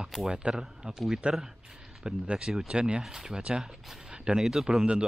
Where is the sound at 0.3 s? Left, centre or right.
Centre.